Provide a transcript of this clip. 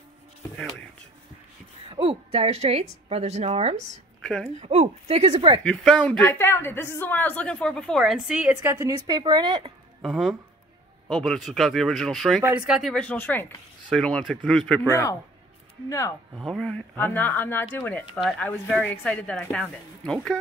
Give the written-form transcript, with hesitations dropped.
Aliens. Ooh, Dire Straits, Brothers in Arms. Okay. Ooh, Thick as a Brick. You found it. I found it. This is the one I was looking for before. And see, it's got the newspaper in it. Uh-huh. Oh, but it's got the original shrink? But it's got the original shrink. So you don't want to take the newspaper out? No. No. All right. I'm not doing it, but I was very excited that I found it. Okay.